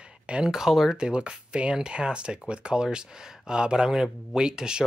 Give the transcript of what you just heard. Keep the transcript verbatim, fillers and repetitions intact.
and colored. They look fantastic with colors, uh, but I'm gonna wait to show.